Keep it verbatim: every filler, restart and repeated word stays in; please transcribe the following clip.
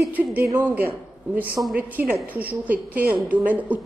L'étude des langues, me semble-t-il, a toujours été un domaine.